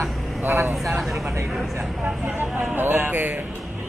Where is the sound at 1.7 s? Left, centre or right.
Right.